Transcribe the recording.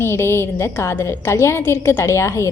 இடையே இருந்த காதல் கல்யாணத்திற்கு தடையாக.